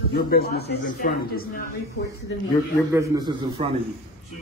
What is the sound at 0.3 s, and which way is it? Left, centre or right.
Speech, left.